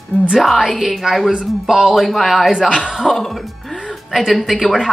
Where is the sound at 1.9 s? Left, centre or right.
Centre.